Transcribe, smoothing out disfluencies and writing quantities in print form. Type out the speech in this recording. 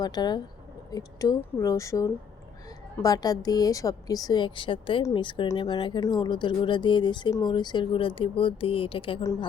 বাটা, একটু রসুন বাটা দিয়ে সব কিছু একসাথে মিক্স করে নেবেন। এখন হলুদের গুঁড়া দিয়ে দিছি, মরিচের গুঁড়া দিব, দিয়ে এটাকে এখন ভালো।